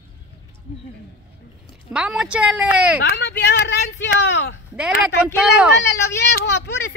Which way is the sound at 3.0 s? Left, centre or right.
Left.